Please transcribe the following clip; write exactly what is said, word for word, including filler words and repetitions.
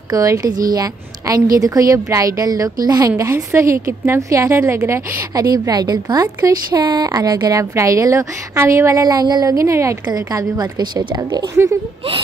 Skirt जी है। And ये देखो ये ब्राइडल लुक लहंगा है, सो ये कितना प्यारा लग रहा है। और ये ब्राइडल बहुत खुश है। और अगर आप ब्राइडल हो, आप ये वाला लहंगा लोगे ना रेड कलर का, आप भी बहुत खुश हो जाओगे।